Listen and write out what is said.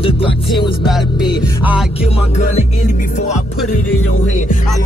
The Glock 10 was by the bed. I get my gun to Indy before I put it in your head.